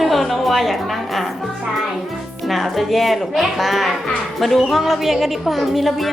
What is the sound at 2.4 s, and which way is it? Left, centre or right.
A woman's voice, centre.